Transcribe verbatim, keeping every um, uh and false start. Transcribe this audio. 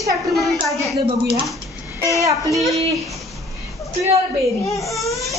फॅक्टरीमधून काय घेतलंय बघूया. हे आपली प्युअर बेरीज.